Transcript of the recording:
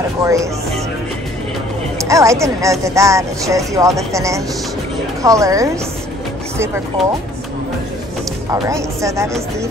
Categories. Oh, I didn't know that it shows you all the finish colors. Super cool. All right, so that is the